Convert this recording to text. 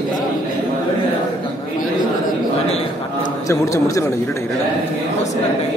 சரி, முடிச்சிடலாம். இருடா இருடா.